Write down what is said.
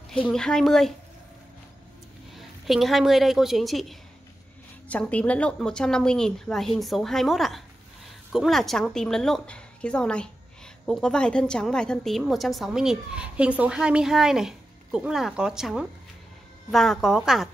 Hình 20. Hình 20 đây cô chú anh chị. Trắng tím lẫn lộn 150.000. Và hình số 21 ạ. Cũng là trắng tím lẫn lộn. Cái giò này cũng có vài thân trắng vài thân tím, 160.000. Hình số 22 này cũng là có trắng và có cả.